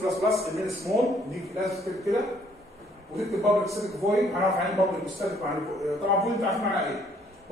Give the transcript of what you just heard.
ال main small دي لازم تكتب كده، وتكتب public static void. هنعرف يعني إيه public static، طبعا void انت عارف معناها إيه.